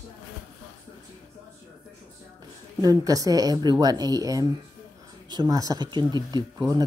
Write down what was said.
Noon kasi every 1 a.m. sumasakit yung dibdib ko.